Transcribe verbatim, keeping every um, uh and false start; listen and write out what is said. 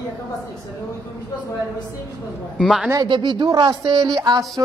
معنای دەبی دوو ڕاستەیەلی ئاسۆ.